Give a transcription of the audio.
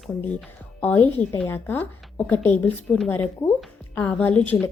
Oil heat అయ్యాక 1 table spoon వరకు ఆవాలు, జీలకర్ర.